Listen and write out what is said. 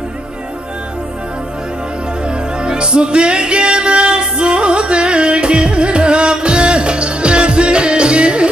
So dengena, so dengena, le, le dengena.